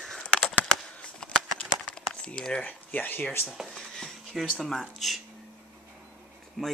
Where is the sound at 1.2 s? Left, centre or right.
Left.